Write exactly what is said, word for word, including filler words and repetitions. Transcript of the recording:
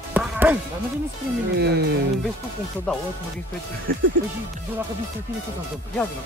Dar nu veni spre mine, nu vezi tu cum să dau, ăla nu vin spre tine. Păi și eu dacă vin spre tine, ce se întâmplă? Ia vină.